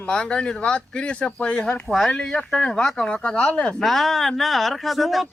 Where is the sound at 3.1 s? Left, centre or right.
Centre.